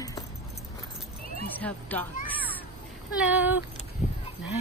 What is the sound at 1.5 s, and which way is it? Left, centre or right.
Speech, centre.